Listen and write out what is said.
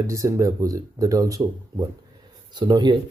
Adjacent by opposite, that also 1. So now here